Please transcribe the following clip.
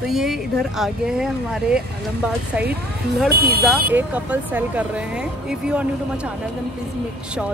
तो ये इधर आ गए हैं हमारे आलमबाग साइड कुल्हड़ पिज़्ज़ा एक कपल सेल कर रहे हैं। If you are new to my channel then please make sure।